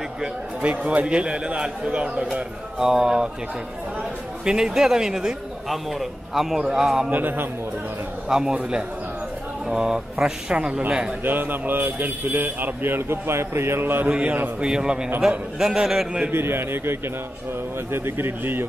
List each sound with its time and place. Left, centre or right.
0.6 s a man's voice: right
4.5 s a man's voice: centre
7.1 s speech: right
8.3 s a man's voice: centre
9.7 s a man's voice: centre
11.2 s speech: right
14.6 s a man's voice: centre
16.3 s a man's voice: right